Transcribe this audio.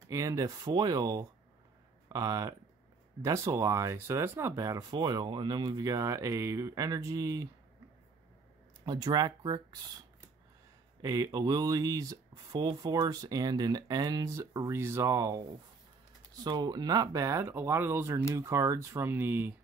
And a foil Desolai. So that's not bad, a foil. And then we've got a Energy, a Dracrix, a Lily's Full Force, and an End's Resolve. So not bad. A lot of those are new cards from the